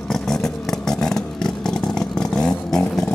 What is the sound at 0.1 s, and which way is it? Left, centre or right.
Vehicle, centre.